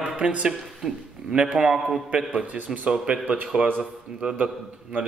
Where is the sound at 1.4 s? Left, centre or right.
Centre.